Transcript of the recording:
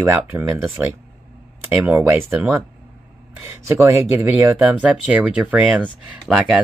Out tremendously in more ways than one. So go ahead, give the video a thumbs up, share with your friends. Like I